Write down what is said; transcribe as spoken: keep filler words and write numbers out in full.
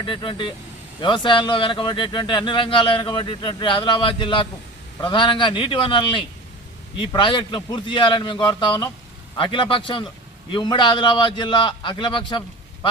వెనుకబడేటువంటి వ్యవసాయంలో వెనకబడేటువంటి, అన్ని రంగాల్లో వెనకబడేటువంటి ఆదిలాబాద్ జిల్లాకు ప్రధానంగా నీటి వనరుల్ని ఈ ప్రాజెక్టును పూర్తి చేయాలని మేము కోరుతా ఉన్నాం. అఖిలపక్షం, ఈ ఉమ్మడి ఆదిలాబాద్ జిల్లా అఖిలపక్ష.